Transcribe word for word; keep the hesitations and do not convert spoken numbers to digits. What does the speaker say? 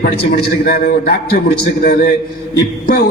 படிச்சு முடிச்சிருக்கிறாரு, ஒரு டாக்டர் முடிச்சிருக்கிறாரு. இப்ப.